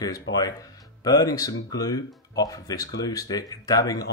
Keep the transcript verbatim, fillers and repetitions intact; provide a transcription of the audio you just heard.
Is by burning some glue off of this glue stick, dabbing